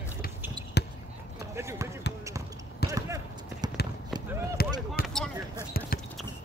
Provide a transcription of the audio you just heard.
Let you. Corner, corner, corner.